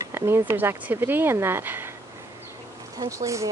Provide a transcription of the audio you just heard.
That means there's activity and that potentially they